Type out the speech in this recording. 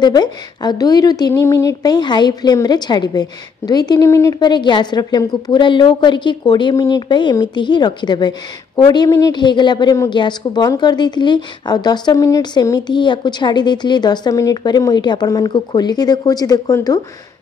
ଦେବେ ଆଉ 2ରୁ 3 ମିନିଟ୍ ପାଇଁ ହାଇ ଫ୍ଲେମ୍ରେ ଛାଡ଼ିବେ। 2-3 ମିନିଟ୍ ପରେ ଗ୍ୟାସ୍ର ଫ୍ଲେମ୍କୁ ପୁରା ଲୋ କରିକି 20 ମିନିଟ୍ ପାଇଁ ଏମିତି ହିଁ ରଖିଦେବେ। 20 ମିନିଟ୍ ହେଇଗଲା ପରେ ମୁଁ ଗ୍ୟାସ୍କୁ ବନ୍ଦ କରିଦେଇଥିଲି ଆଉ 10 ମିନିଟ୍ ସେମିତି ହିଁ ୟାକୁ ଛାଡ଼ି ଦେଇଥିଲି। 10 ମିନିଟ୍ ପରେ ମୁଁ ଏଇଠି ଆପଣମାନଙ୍କୁ ଖୋଲିକି ଦେଖାଉଛି, ଦେଖନ୍ତୁ।